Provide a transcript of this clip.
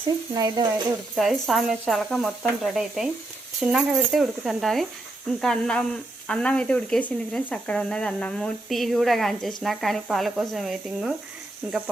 నైవేద్యం అయితే ఉడుకుతుంది. సామి వచ్చాక మొత్తం రెడీ అవుతాయి. చిన్నగా పెడితే ఉడుకుతుంటుంది. ఇంకా అన్నం అయితే ఉడికేసింది ఫ్రెండ్స్. అక్కడ ఉన్నది అన్నము. టీ కూడా కాంచేసిన, కానీ పాల కోసం వెయిటింగ్. ఇంకా.